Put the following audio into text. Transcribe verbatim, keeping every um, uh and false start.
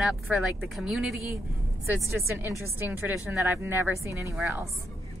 Up for like the community. So it's just an interesting tradition that I've never seen anywhere else.